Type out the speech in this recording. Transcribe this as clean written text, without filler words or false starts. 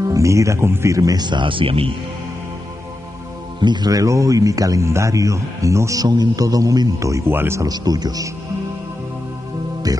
Mira con firmeza hacia mí. Mi reloj y mi calendario no son en todo momento iguales a los tuyos. Pero